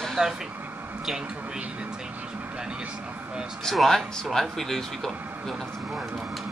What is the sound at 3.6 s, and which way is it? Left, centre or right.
Speech, centre.